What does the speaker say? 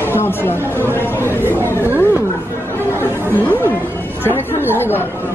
很好吃啊。主要是他们的那个。